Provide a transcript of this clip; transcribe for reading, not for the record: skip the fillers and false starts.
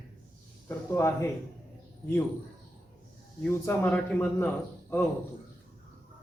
तर तो आहे यू. यूचा मराठीमधनं अ होतो.